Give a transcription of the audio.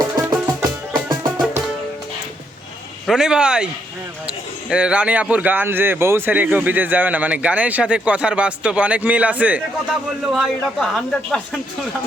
রনি ভাই, রানী আপুর গান যে বউ ছেড়ে কেউ বিদেশ যাবে না, মানে গানের সাথে কথার বাস্তব অনেক মিল আছে। কথা বললো ভাই, এটা তো 100%।